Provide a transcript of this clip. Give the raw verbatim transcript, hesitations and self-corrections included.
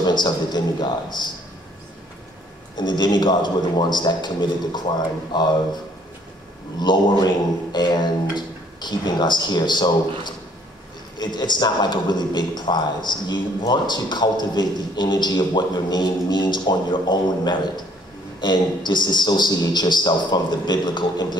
Servants of the demigods. And the demigods were the ones that committed the crime of lowering and keeping us here. So it, it's not like a really big prize. You want to cultivate the energy of what your name means on your own merit and disassociate yourself from the biblical implications.